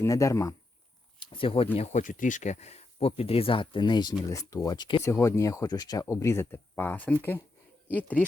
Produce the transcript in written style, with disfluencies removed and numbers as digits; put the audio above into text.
Не дарма. Сьогодні я хочу трішки попідрізати нижні листочки. Сьогодні я хочу ще обрізати пасинки і трішки.